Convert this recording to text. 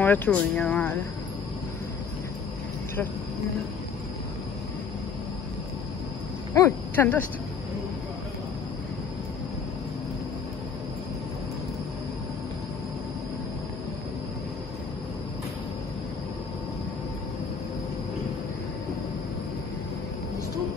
Jag tror ingen här. Trött. Oj, tändes det.